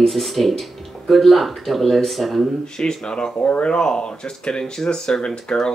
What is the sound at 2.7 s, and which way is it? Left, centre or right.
Speech, left.